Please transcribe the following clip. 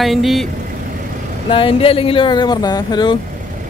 90 അല്ലെങ്കിൽ വേണമെങ്കിൽ പറഞ്ഞാൽ ഒരു